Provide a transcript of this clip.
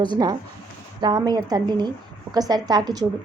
రోజున రామయ్య తండ్రిని ఒకసారి తాకి చూడు.